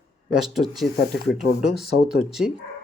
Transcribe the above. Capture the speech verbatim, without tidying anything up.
West వచ్చి thirty feet road, south వచ్చి.